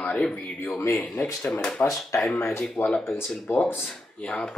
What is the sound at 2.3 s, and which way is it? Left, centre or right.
Speech, left.